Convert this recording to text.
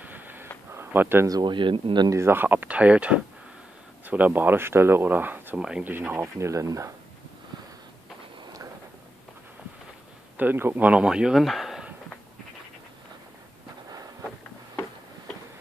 Was denn so hier hinten dann die Sache abteilt zu der Badestelle oder zum eigentlichen Hafengelände. Dann gucken wir nochmal hier rein.